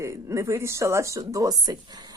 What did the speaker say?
Не вирішила, що досить.